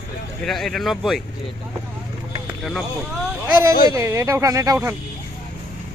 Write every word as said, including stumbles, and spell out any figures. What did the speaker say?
এটা এটা নব্বই, এটা নব্বই। এই রে, রে, রে, এটা উঠান, এটা উঠান।